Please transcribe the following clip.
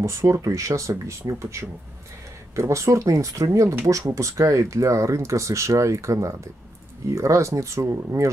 Сорту, и сейчас объясню почему. Первосортный инструмент Bosch выпускает для рынка США и Канады. И разницу между